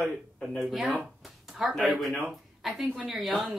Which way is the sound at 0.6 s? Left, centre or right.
Centre.